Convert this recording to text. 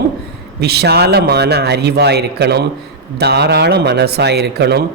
விஷாலமான அறிவாக இருக்கணும், தாராள மனசாக இருக்கணும்.